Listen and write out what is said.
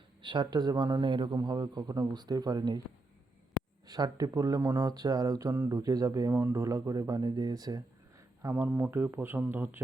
শার্টটা যে বানানো এরকম হবে কখনো বুঝতেই পারিনি। শার্টটি পরলে মনে হচ্ছে আরেকজন ঢুকে যাবে, এমন ঢোলা করে বানিয়ে দিয়েছে। আমার মোটেও পছন্দ হচ্ছে।